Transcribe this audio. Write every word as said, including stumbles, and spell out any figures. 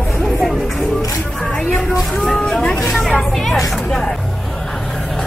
Ayam dua puluh, daging enam belas.